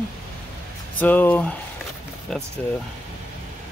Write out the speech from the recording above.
So that's the